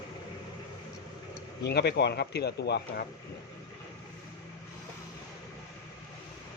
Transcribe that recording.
ยิงเข้าไปก่อนครับทีละตัวนะครับ